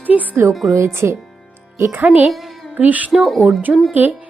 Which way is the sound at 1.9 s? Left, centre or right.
Right.